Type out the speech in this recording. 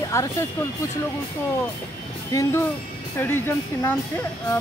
RSS को कुछ लोग उसको हिंदू टेररिज्म के नाम से।